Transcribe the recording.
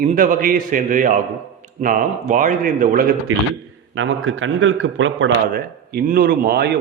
இந்த வகையை சேர்ந்ததே ஆகும். நாம் வாழ்கிற இந்த உலகத்தில் நமக்கு கண்களுக்கு புலப்படாத இன்னொரு மாய.